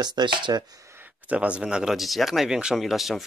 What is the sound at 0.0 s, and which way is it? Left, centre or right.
Speech, right.